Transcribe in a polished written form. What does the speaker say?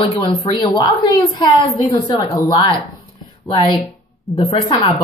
One get one free, and Walgreens has these on sale like a lot. Like the first time I